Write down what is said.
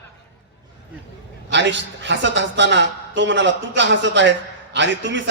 आणि हसत हसताना तो म्हणाला, तू का हसत आहेस? आणि तुम्ही.